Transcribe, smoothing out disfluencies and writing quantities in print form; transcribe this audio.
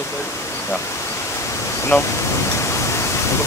Ja. Kom dan.